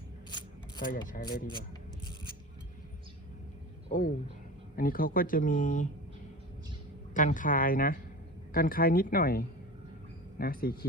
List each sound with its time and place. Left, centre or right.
0.3 s a sound: centre
3.8 s speech: left
7.1 s speech: left